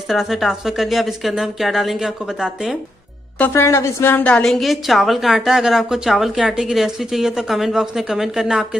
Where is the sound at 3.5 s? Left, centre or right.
Left.